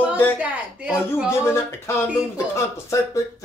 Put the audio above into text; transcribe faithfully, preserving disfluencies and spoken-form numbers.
That? That. They are you giving out the condoms, the contraceptives?